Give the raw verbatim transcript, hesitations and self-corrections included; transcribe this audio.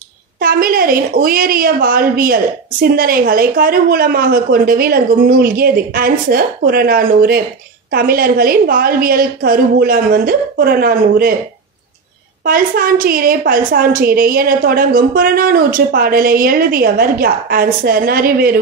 தமிழரின் உயரிய வாழ்வியல் சிந்தனைகளை கருவூலமாக கொண்டு விளங்கும் நூல் எது? ஆன்சர் புறநானூறு. தமிழர்களின் வாழ்வியல் கருவூலம் வந்து புறநானூறு. பல்சான்றீரே பல்சான்றீரே என தொடங்கும் புறநானூற்று பாடலை எழுதியவர் யார்? ஆன்சர் நரிவெரு.